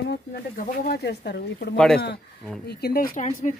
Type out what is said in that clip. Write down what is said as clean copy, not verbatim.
ఏమవుతుందంటే గబగబా చేస్తారు. ఇప్పుడు పడేస్తారు. ఈ కింద స్టాండ్స్ మీద.